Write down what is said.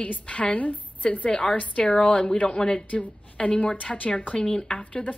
These pens, since they are sterile and we don't want to do any more touching or cleaning after the